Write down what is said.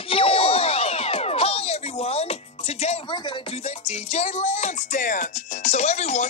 Yeah! Hi, everyone. Today we're going to do the DJ Lance dance. So everyone.